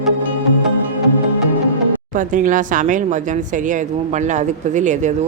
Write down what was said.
பார்த்தீங்களா, சமையல் மத்தியானம் சரியாக எதுவும் பண்ணல. அதுக்கு பதில் எது எதுவோ.